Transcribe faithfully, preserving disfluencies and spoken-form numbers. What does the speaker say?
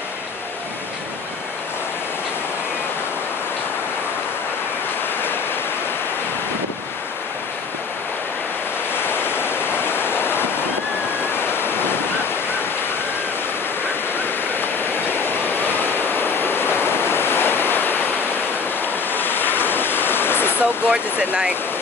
This is so gorgeous at night.